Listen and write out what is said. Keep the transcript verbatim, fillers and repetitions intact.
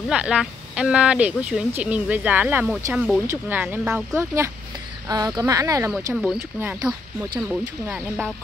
Loại lan. Em để cô chú anh chị mình với giá là một trăm bốn mươi ngàn em bao cước nha. À, cái mã này là một trăm bốn mươi ngàn thôi, một trăm bốn mươi ngàn em bao.